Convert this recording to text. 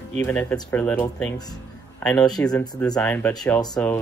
even if it's for little things. I know she's into design, but she also